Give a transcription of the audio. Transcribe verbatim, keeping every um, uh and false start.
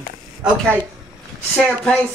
Okay, champagne.